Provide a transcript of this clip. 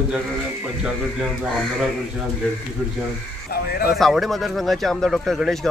पंचा कडच्यान, जावं आमदारा कडच्यान, झेडपी कडच्यान. सावडे मतदारसंघाचे आमदार डॉक्टर गणेश.